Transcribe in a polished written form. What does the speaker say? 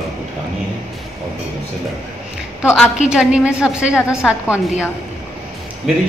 उठानी है और लोगों से लड़ना है। तो आपकी जर्नी में सबसे ज़्यादा साथ कौन दिया? मेरी